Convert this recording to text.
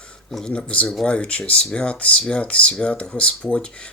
Взиваючи: "Свят, свят, свят Господь".